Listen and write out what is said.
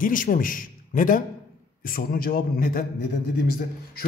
Gelişmemiş. Neden? Sorunun cevabı neden? Neden dediğimizde şöyle.